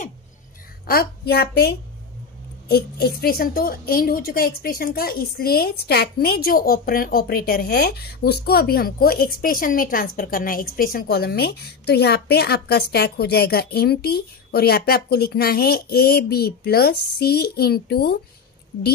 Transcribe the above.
अब यहाँ पे एक एक्सप्रेशन तो एंड हो चुका है एक्सप्रेशन का, इसलिए स्टैक में जो ऑपरेटर है उसको अभी हमको एक्सप्रेशन में ट्रांसफर करना है, एक्सप्रेशन कॉलम में। तो यहाँ पे आपका स्टैक हो जाएगा एम्प्टी और यहाँ पे आपको लिखना है A B plus C into D।